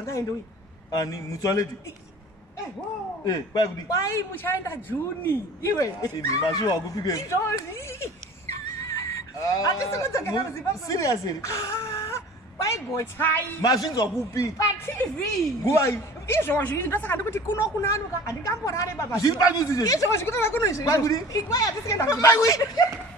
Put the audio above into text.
Ngaende uyu. Ani Mutsoaledi? Eho. Eh, kwai kudi? Kwai muchaenda Juni iwe. Imi mazviwa kupi kwe? Izvozvi. Hatisi kudzokera kuZimbabwe. Serious here? Ah, kwai gochai. Mazvinzwa kupi? PaTV. Nguvai? Izvozvi ndosaka ndikuti kuno kunanuka handingamborare baba. Zviri panews izvezvi? Izvozvi kutora kuno izvi. Kwai kudi? Kwai hatisi kuenda. Mai.